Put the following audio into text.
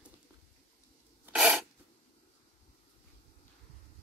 (no speech)